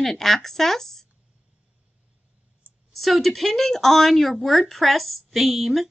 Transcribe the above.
And access. So depending on your WordPress theme,